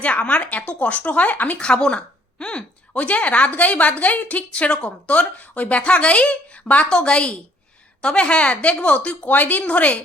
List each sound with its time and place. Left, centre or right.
0.0 s speech: left
1.5 s speech: centre